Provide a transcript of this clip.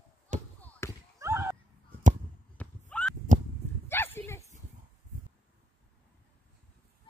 Yes, you missed.